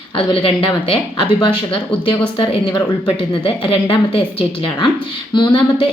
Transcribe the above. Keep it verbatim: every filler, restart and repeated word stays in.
അതുപോലെ രണ്ടാമത്തെ അഭിഭാഷകർ, ഉദ്യോഗസ്ഥർ എന്നിവർ ഉൾപ്പെട്ടിരുന്നത് രണ്ടാമത്തെ എസ്റ്റേറ്റിലാണ്. മൂന്നാമത്തെ.